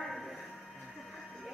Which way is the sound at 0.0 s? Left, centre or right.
Centre.